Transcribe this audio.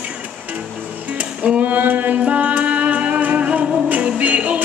1 mile would be.